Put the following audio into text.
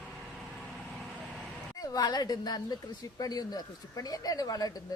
വളമിടുന്ന അന്ന് കൃഷിപ്പണിയൊന്നും, കൃഷിപ്പണി തന്നെയാണ് വളമിടുന്നത്.